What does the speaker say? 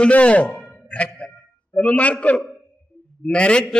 લો ઘટ. તમે માર્ક કરો, મેરેજ.